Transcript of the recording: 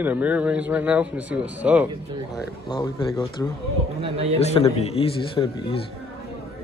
In the mirror rings right now, finna see what's up. All right, Lord, we finna go through. This finna be easy. This finna be easy.